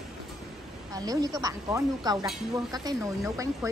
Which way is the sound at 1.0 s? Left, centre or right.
Centre.